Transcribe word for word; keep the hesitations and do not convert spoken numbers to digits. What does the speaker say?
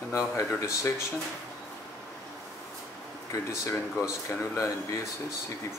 And now hydrodissection, twenty-seven gauge cannula and B S S, C D.